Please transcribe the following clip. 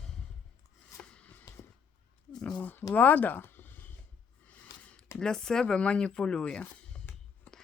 Влада для себе маніпулює.